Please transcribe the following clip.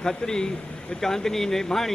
ખત્રી ચાંદની ને ભાણી.